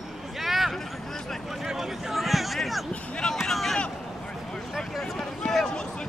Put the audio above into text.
Yeah! Get up, get up, get up!